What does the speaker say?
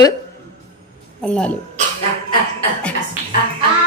എന്നാലും.